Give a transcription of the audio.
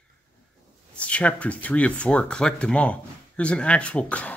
It's chapter 3 of 4. Collect them all. Here's an actual